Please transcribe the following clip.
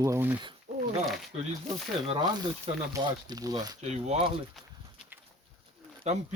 Була у них. Да, скоріш за все, верандочка на башті була, чаювали. Там.